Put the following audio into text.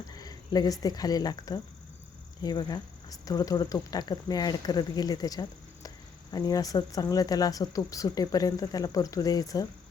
लगेच ते खाली लागतं. हे बघा, थोडं थोडं तूप टाकत मी ॲड करत गेले त्याच्यात आणि असं चांगलं त्याला असं तूप सुटेपर्यंत त्याला परतू द्यायचं.